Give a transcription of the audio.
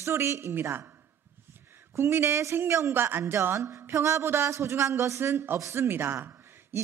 목소리입니다. 국민의 생명과 안전, 평화보다 소중한 것은 없습니다.